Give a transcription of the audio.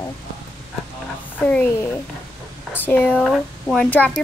3, 2, 1. Drop your